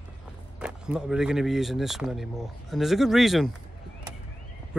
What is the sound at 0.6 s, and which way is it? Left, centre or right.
Speech, centre.